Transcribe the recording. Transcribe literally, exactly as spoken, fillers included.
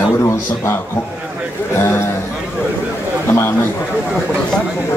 Wode wo nsa baako na maame.